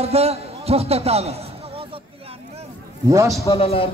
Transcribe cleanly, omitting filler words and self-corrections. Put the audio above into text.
To'xtatamiz. Yosh bolalar.